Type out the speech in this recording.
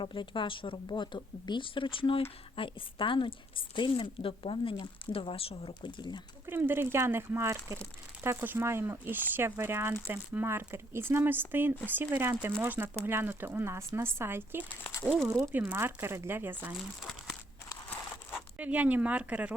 Роблять вашу роботу більш зручною, а й стануть стильним доповненням до вашого рукоділля. Окрім дерев'яних маркерів, також маємо іще варіанти маркерів із намистин. Усі варіанти можна поглянути у нас на сайті у групі маркери для в'язання. Дерев'яні маркери.